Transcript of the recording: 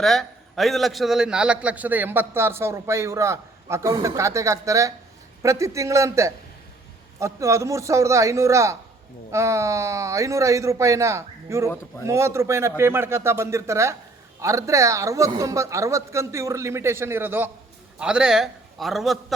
5 ಲಕ್ಷದಲ್ಲಿ 4,86,000 ರೂಪಾಯಿ ಇವರ ಅಕೌಂಟ್ ಖಾತೆಗೆ ಹಾಕ್ತಾರೆ. ಪ್ರತಿ ತಿಂಗಳಂತೆ 13,505 ರೂಪಾಯಿನ ಇವರು 30 ರೂಪಾಯಿನ ಪೇ ಮಾಡ್ಕೊತಾ ಬಂದಿರ್ತಾರೆ. ಅರ್ದ್ರೆ 69 60 ಕಂತು ಇವ್ರ ಲಿಮಿಟೇಷನ್ ಇರೋದು. ಆದರೆ 60.